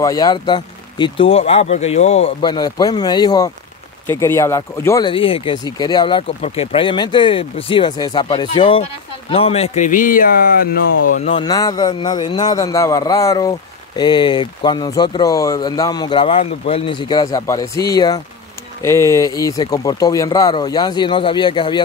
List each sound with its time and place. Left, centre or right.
0.0 s speech: centre